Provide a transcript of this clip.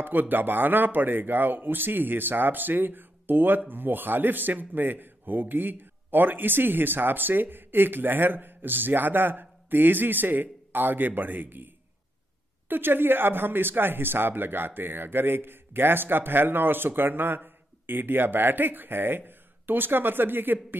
आपको दबाना पड़ेगा उसी हिसाब से कुव्वत मुखालिफ सिमत में होगी और इसी हिसाब से एक लहर ज्यादा तेजी से आगे बढ़ेगी। तो चलिए अब हम इसका हिसाब लगाते हैं। अगर एक गैस का फैलना और सुकड़ना एडियाबैटिक है तो उसका मतलब यह कि